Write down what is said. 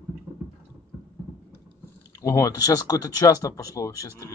Ого, это сейчас какое-то часто пошло вообще.